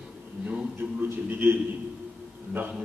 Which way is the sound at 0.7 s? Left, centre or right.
Right.